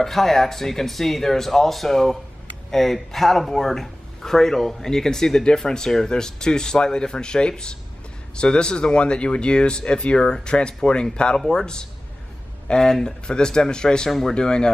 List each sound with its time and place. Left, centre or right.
0.0 s speech: centre; by 14.7 s left